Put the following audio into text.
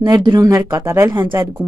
ներդրումներ կատարել հենց այդ։